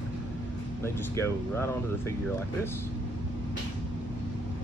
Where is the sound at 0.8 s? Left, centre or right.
Centre.